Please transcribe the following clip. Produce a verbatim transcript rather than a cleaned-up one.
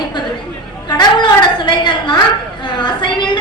கடவுளோட சிலைகள்லாம் அஹ், அசைவின்றி.